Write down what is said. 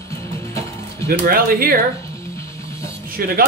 A good rally here. Should have got.